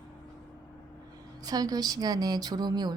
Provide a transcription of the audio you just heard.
설교 시간에 졸음이 올.